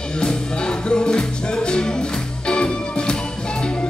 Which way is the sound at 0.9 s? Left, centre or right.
Left.